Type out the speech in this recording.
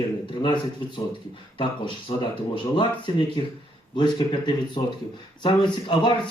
13%. Також згадати може лакців, яких близько 5%. Саме аварці.